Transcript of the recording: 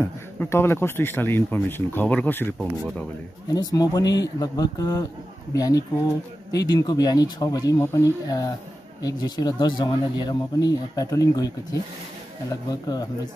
र तपाईँलाई कस्तो स्टाइलले इन्फर्मेसन, खबर कसरी पाउनुभयो तपाईँले? हेर्नुहोस्, म पनि लगभग बिहानीको त्यही दिनको बिहानी 6 बजी म पनि एक जेसी र 10 जवानलाई लिएर म पनि पेट्रोलिङ गएको थिएँ। लगभग हाम्रो।